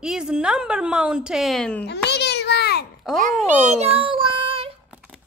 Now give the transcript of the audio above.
Is number mountain. The middle one. Oh. The middle one.